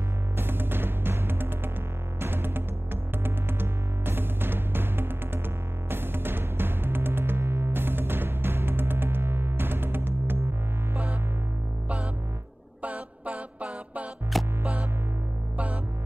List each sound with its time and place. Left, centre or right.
0.4 s music: right
12.8 s a sound: right
14.6 s music: right